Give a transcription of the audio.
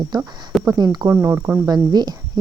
ಸ್ವಲ್ಪ ನಿಂತ್ಕೊಂಡು ನೋಡ್ಕೊಂಡು ಬಂದ್ವಿ.